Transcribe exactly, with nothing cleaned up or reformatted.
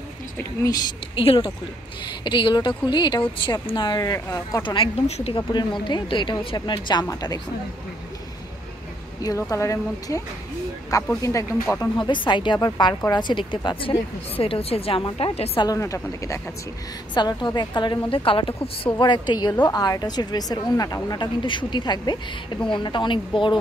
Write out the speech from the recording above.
এটা মিষ্টি ইয়েলোটা খুলি, এটা ইয়েলোটা খুলি। এটা হচ্ছে আপনার কটন, একদম সুতি কাপড়ের মধ্যে। তো এটা হচ্ছে আপনার জামাটা দেখুন, ইয়েলো কালারের মধ্যে, কাপড় কিন্তু একদম কটন হবে। সাইডে আবার পার করা আছে দেখতে পাচ্ছেন। সো এটা হচ্ছে জামাটা। এটা সালোয়ারটা আপনাদেরকে দেখাচ্ছি। সালোয়ারটা হবে এক কালারের মধ্যে, কালারটা খুব সোভার একটা ইয়েলো। আর এটা হচ্ছে ড্রেসের ওড়নাটা, ওড়নাটা কিন্তু সুতি থাকবে এবং ওড়নাটা অনেক বড়।